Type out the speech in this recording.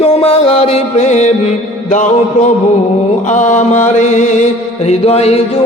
তোমারি প্রেম দাও প্রভু আমারে, হৃদয়।